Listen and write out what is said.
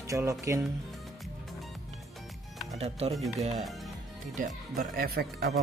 Colokin adaptor juga tidak berefek apa.